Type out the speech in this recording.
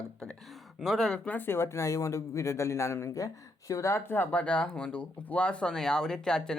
ಆಗುತ್ತದೆ. ನೋಡೋಣ ಫ್ರೆಂಡ್ಸ್, ಇವತ್ತಿನ ಈ ಒಂದು ವಿಡಿಯೋದಲ್ಲಿ ನಾನು ನಿಮಗೆ ಶಿವರಾತ್ರಿ ಹಬ್ಬದ ಒಂದು ಉಪವಾಸವನ್ನು ಯಾವ ರೀತಿ ಆಚರಣೆ.